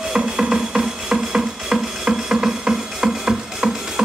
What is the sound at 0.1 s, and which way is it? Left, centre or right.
Music, centre.